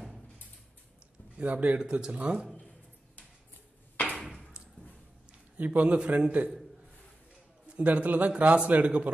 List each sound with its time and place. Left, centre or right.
1.4 s a man's voice: right
1.8 s a man's voice: centre
5.6 s a man's voice: right
7.6 s a man's voice: right